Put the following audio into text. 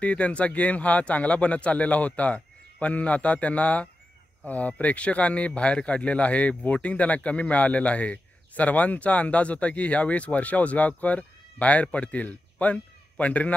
त्यांचा गेम हा चांगला बनत चाललेला होता, पण आता त्यांना प्रेक्षकांनी बाहेर काढलेला आहे. वोटिंग त्यांना कमी मिळालेलं आहे. सर्वांचा अंदाज होता की ह्यावेळेस वर्षा उसगावकर बाहेर पडतील, पण पंढरीनाथ.